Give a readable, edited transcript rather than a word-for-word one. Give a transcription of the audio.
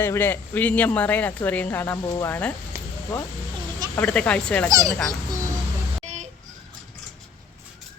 ഇവിടെ വിഴിഞ്ഞം marine aquarium കാണാൻ പോവുകയാണ്. അപ്പോൾ അവിടുത്തെ കാഴ്ചകളൊക്കെ ഒന്ന് കാണാം.